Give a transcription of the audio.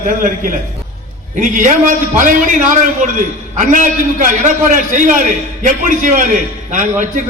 தேர்தல் அறிக்கையில. இன்னைக்கு ஏமாத்தி பழையபடி நாடகம் போடுது. அதிமுக எடப்பாடியார் செய்வாரு, எப்படி செய்வாரு? நாங்க வச்சிருக்க.